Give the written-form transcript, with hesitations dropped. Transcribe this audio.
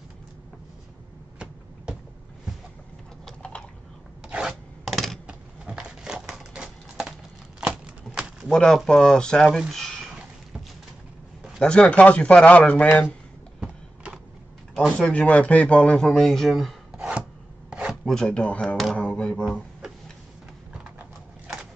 What up, Savage? That's going to cost you $5, man. I'll send you my PayPal information, which I don't have. I don't have a PayPal.